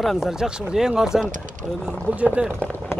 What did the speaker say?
Караңыздар, жакшы, эң арзан бул жерде.